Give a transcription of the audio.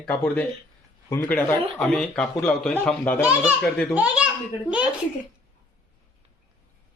कापूर दे भूमीकडे. आता आम्ही कापूर लावतोय. थांब, दादाला मदत करते तू.